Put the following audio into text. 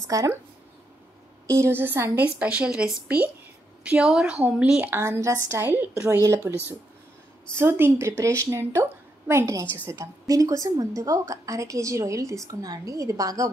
నమస్కారం. ఈరోజు Sunday special recipe pure homely Andhra style రొయ్యల పులుసు. సో దీని ప్రిపరేషన్ అంటూ వెంటనే చూసేద్దాం. దీనికోసం ముందుగా ఒక అర కేజీ రొయ్యలు తీసుకున్నా అండి. ఇది బాగా